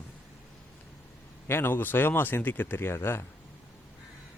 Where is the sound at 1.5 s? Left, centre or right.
Left.